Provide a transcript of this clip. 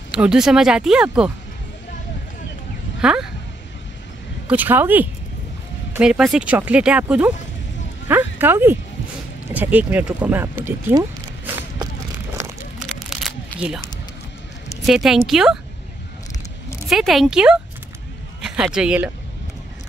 Urdu समझ आती है आपको? हाँ, कुछ खाओगी? मेरे पास एक चॉकलेट है, आपको दूँ? हाँ खाओगी? अच्छा एक मिनट रुको, मैं आपको देती हूँ। ये लो। Say thank you, say thank you. अच्छा ये लो।